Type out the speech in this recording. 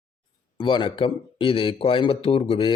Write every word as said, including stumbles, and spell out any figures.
வணக்கம், இது கோயம்புத்தூர் குபேர.